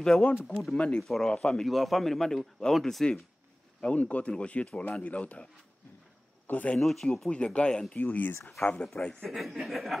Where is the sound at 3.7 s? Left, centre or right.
Left.